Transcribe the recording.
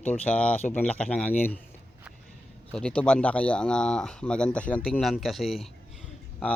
Sa sobrang lakas ng hangin. So dito banda kaya nga maganda silang tingnan kasi.